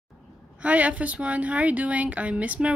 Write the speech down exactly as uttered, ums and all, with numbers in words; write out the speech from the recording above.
Hi F S one, how are you doing? I'm Miss Maria.